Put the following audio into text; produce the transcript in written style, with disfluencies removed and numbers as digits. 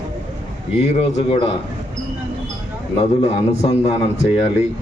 ఈరోజు కూడా నదులు అనుసంధానం చేయాలి.